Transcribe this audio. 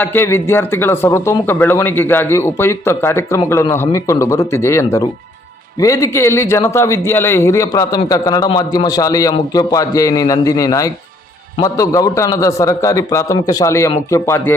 ಇಲಾಖೆ ವಿದ್ಯಾರ್ಥಿಗಳ ಸರ್ವತೋಮುಖ ಬೆಳವಣಿಗೆಗಾಗಿ ಉಪಯುಕ್ತ ಕಾರ್ಯಕ್ರಮಗಳನ್ನು ಹಮ್ಮಿಕೊಂಡು ಬರುತ್ತಿದೆ ಎಂದರು. ವೇದಿಕೆಯಲ್ಲಿ ಜನತಾ ವಿದ್ಯಾಲಯ ಹಿರಿಯ ಪ್ರಾಥಮಿಕ ಕನ್ನಡ ಮಾಧ್ಯಮ ಶಾಲೆಯ ಮುಖ್ಯೋಪಾಧ್ಯಾಯಿನಿ ನಂದಿನಿ ನಾಯ್ಕ್ ಮತ್ತು ಗೌಟಾಣದ ಸರ್ಕಾರಿ ಪ್ರಾಥಮಿಕ ಶಾಲೆಯ ಮುಖ್ಯೋಪಾಧ್ಯಾಯ.